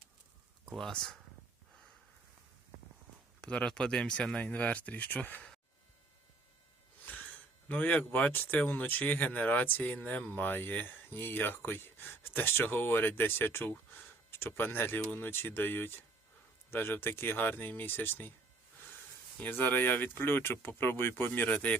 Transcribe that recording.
Клас. Зараз подивимося на інверторі, що. Ну, як бачите, вночі генерації немає ніякої. Те, що говорять, десь я чув, що панелі вночі дають. Навіть в такий гарний місячний. І зараз я відключу, попробую поміряти.